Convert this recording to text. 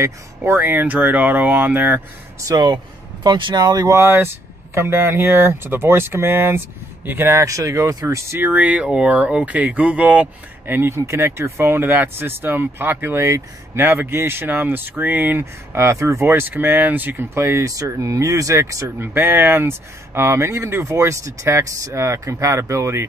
Or Android Auto on there. So functionality wise, come down here to the voice commands. You can actually go through Siri or OK Google, and you can connect your phone to that system, populate navigation on the screen through voice commands. You can play certain music, certain bands, and even do voice to text compatibility.